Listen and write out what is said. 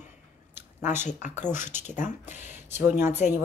Нашей окрошечки, да. Сегодня оцениваю.